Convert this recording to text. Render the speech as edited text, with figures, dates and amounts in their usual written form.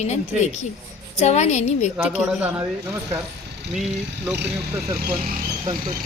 विनंती देखील चव्हाण यांनी व्यक्त केली आहे. राजवाडा जाणारे. नमस्कार, मी लोकनियुक्त सरपंच संतोष.